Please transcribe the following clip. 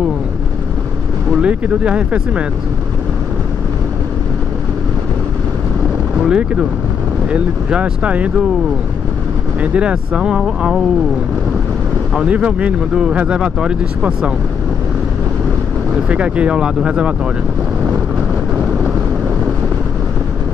o líquido de arrefecimento. O líquido ele já está indo em direção ao nível mínimo do reservatório de expansão. Ele fica aqui ao lado do reservatório.